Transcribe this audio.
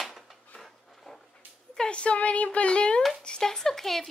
You got so many balloons. That's okay if